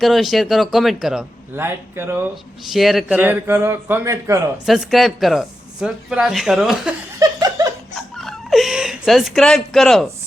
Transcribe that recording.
કરો, શેર કરો, કોમેન્ટ કરો. લાઈક કરો, શેર કરો, શેર કરો, કોમેન્ટ કરો, સબસ્ક્રાઇબ કરો. સબસ્ક્રાઇબ કરો. સબસ્ક્રાઇબ કરો.